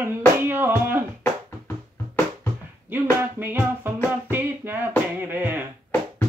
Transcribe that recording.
Me on. You knock me off of my feet now, baby.